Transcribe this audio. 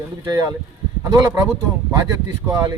ఎందుకు చేయాలి? అందువల్ల ప్రభుత్వం బాధ్యత తీసుకోవాలి.